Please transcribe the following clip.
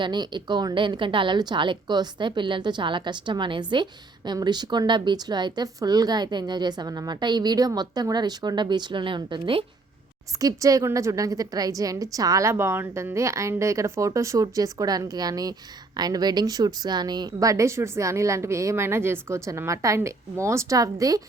కానీ ఎక్కువ ఉండే, ఎందుకంటే అలలు చాలా ఎక్కువ వస్తాయి, పిల్లలతో చాలా కష్టం అనేసి మేము రిషికొండ బీచ్లో అయితే ఫుల్గా అయితే ఎంజాయ్ చేసామన్నమాట. ఈ వీడియో మొత్తం కూడా రిషికొండ బీచ్లోనే ఉంటుంది. స్కిప్ చేయకుండా చూడడానికి అయితే ట్రై చేయండి, చాలా బాగుంటుంది. అండ్ ఇక్కడ ఫోటో షూట్ చేసుకోవడానికి కానీ, and wedding shoots కానీ, బర్త్డే షూట్స్ కానీ ఇలాంటివి ఏమైనా చేసుకోవచ్చు అన్నమాట. And most of the